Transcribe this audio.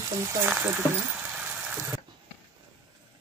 கொஞ்சம் சால்ட் போட்டுக்கலாம்.